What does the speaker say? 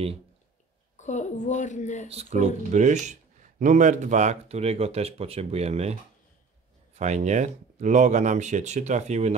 Warner. Z Club Brugge. Numer 2, którego też potrzebujemy. Fajnie. Loga nam się 3 trafiły.